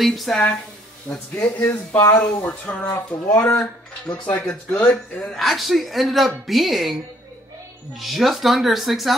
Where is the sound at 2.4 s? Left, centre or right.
Left.